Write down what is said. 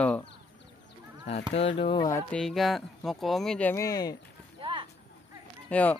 1, 2, 3. Mau ke Umi Jemi. Yuk.